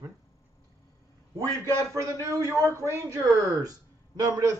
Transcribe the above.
We've got for the New York Rangers, number to